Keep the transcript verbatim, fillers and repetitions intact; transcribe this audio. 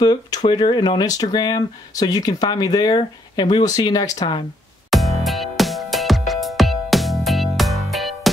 Twitter, and on Instagram, so you can find me there, and we will see you next time.